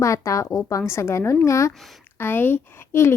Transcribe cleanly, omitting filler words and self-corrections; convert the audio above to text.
Bata upang sa ganun nga ay